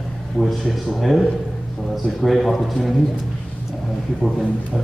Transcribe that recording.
with Sheikh Suhail. So that's a great opportunity. People can